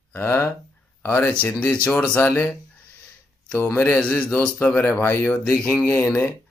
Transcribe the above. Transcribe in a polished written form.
हाँ, अरे चिंदी चोर साले। तो मेरे अजीज दोस्तों, मेरे भाइयों, देखेंगे इन्हें।